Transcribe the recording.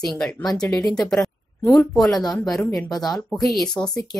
மஞ்சள் எரிந்த பிறகு நூல் போலதான் வரும் என்பதால் புகையை சுவாசிக்க.